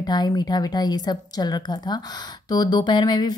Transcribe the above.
मिठाई मीठा वीठा ये सब चल रखा था। तो दोपहर में भी।